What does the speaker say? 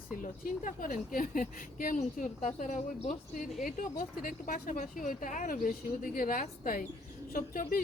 ছিল। চিন্তা করেন কেমন চোর। তাছাড়া ওই বস্তির, এটাও বস্তির একটু পাশাপাশি, ওইটা আরো বেশি, ওদিকে রাস্তায় সব 24।